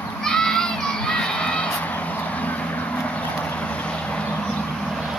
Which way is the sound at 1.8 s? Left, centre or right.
Left.